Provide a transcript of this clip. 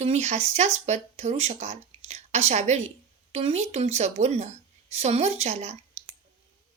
तुम्ही हास्यास्पद ठरू शकाल. अशा वेळी तुम्ही तुमचं बोलणं समोरच्याला.